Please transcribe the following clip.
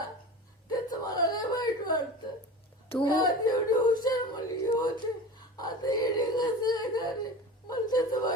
त्याचं मला लय वाईट वाटतं. तू मी आधी एवढी हुशार मुलगी होते, आता येडी कसं काय झाले, मला त्याचं वाईट.